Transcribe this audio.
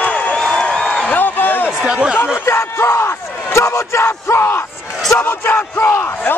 Elbow! Step back. Double jab cross! Double jab cross! Double jab cross!